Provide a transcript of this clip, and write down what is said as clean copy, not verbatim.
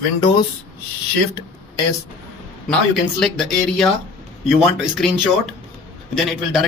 Windows Shift S. Now you can select the area you want to screenshot, then it will direct.